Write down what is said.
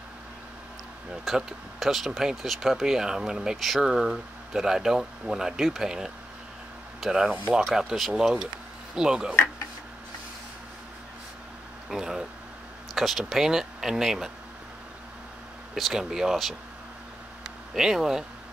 I'm going to custom paint this puppy. I'm going to make sure that I don't, when I do paint it, that I don't block out this logo. I'm going to custom paint it and name it. It's going to be awesome. Anyway.